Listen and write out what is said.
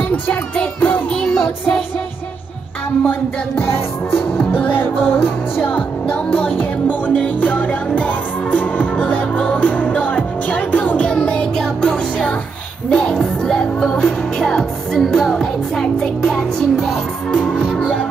절대 포기 못해. I'm on the next level. 저 너머의 문을 열어. Next level. 널 결국엔 내가 부셔. Next level. KOSMO에 닿을 때까지 next level.